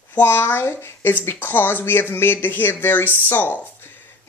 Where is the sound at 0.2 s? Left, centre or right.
Left.